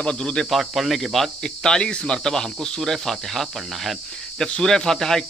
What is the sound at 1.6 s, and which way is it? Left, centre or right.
Speech, left.